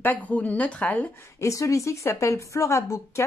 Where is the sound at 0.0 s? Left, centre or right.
Centre.